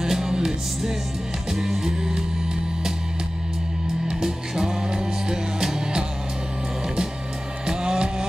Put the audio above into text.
Only stick with you because there are no